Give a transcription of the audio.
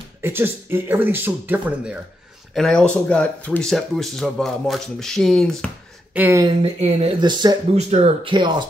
Everything's so different in there. And I also got 3 set boosters of March of the Machines, and in the set booster Chaos.